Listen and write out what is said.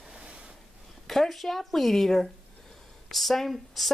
Curved shaft weed eater. Same.